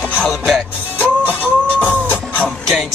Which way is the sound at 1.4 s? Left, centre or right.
Right.